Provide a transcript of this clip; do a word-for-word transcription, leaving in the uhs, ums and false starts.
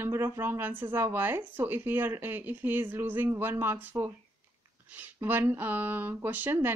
Number of wrong answers are y. So if he are if he is losing one marks for one uh, question, then.